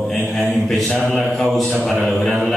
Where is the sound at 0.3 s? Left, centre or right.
Centre.